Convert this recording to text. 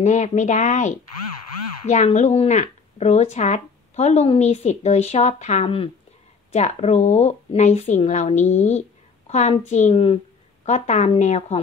แนกไม่ได้ อย่างลุงน่ะรู้ชัด เพราะลุงมีสิทธิ์โดยชอบธรรม จะรู้ในสิ่งเหล่านี้ ความจริงก็ตามแนวของ